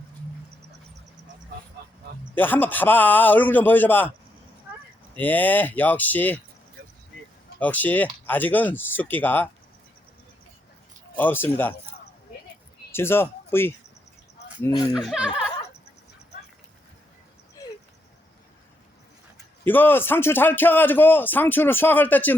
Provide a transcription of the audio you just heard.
이거 한번 봐봐. 얼굴 좀 보여줘봐. 예, 역시. 역시 아직은 숫기가 없습니다. 진서, 뿌이. 이거 상추 잘 켜가지고 상추를 수확할 때쯤.